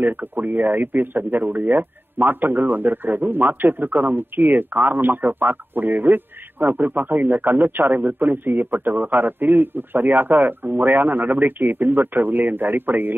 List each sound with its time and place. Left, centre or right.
0.0 s speech: right